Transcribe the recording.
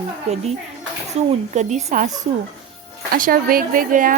कधी सून, कधी सासू अशा वेगवेगळ्या.